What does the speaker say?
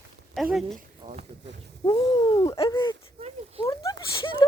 Evet. Aa, köpek. Oo, evet. Orada bir şeyler.